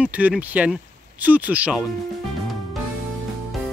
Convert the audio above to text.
Türmchen zuzuschauen.